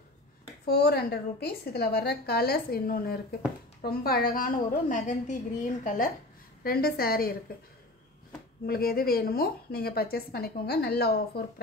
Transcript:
400 rupees. இதில் வர்ற colours இன்னொன்று இருக்குது. ரொம்ப அழகான ஒரு மெகந்தி க்ரீன் கலர். ரெண்டு saree இருக்குது. உங்களுக்கு எது வேணுமோ நீங்கள் பர்ச்சேஸ் பண்ணிக்கோங்க. நல்ல ஆஃபர்.